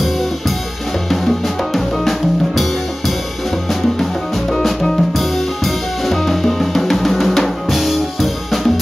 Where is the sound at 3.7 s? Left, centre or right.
Centre.